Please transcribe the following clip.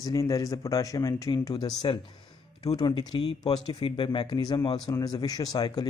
That is the potassium entry into the cell. 223, positive feedback mechanism, also known as the vicious cycle,